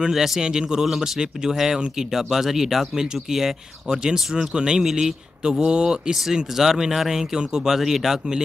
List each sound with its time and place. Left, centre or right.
0.1 s speech: centre
0.4 s speech: centre